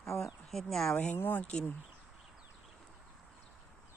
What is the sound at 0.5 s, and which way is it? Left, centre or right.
Speech, centre.